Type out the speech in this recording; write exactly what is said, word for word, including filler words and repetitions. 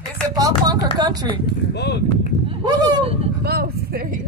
Is it pop punk or country? Both. Woohoo! Both. There you go.